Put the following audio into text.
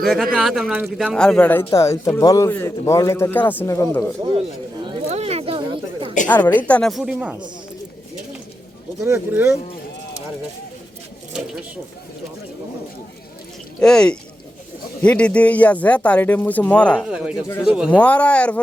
আর বেড়া ইতা ইতা বল বল ইতা কেরাসিনে গন্ধ করে। আর বেড়া ইতা না ফুটি মাছ। এই হিডি দিয়ে ইয়া যে তার এটা মুছে মরা মরা এরপর।